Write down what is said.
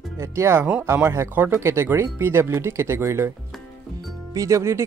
এতিয়া আহোঁ আমাৰ শেষৰটো কেটেগৰী, PWD কেটেগৰীলৈ। PWD।